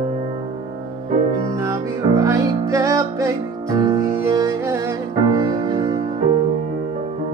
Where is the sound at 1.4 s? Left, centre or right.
Centre.